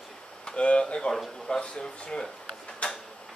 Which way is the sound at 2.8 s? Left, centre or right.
Left.